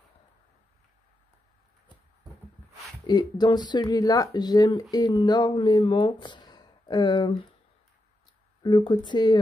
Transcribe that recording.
Et dans celui-là, j'aime énormément le côté